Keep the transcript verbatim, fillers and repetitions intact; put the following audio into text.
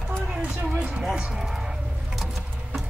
Oh, I gotta show Richard that shit.